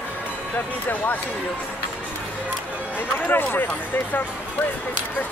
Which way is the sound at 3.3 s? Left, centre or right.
Left.